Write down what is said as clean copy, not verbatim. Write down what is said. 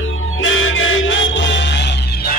Nanging apa?